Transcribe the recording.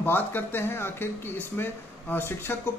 बात करते हैं आखिर कि इसमें शिक्षक को।